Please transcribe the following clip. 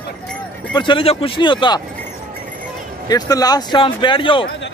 ऊपर चले जाओ, कुछ नहीं होता। It's the last chance, बैठ जाओ।